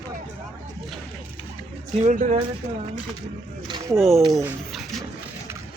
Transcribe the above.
সিমেন্টের। ও।